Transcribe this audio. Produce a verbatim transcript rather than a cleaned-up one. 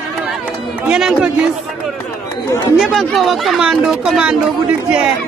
Yéen a ngi ko gis, ñëpp a ngi ko wax commando, commando bu du jeex.